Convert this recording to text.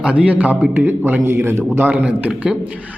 அதிக காப்பீட்டு வழங்குகிறது. உதாரணத்திற்கு,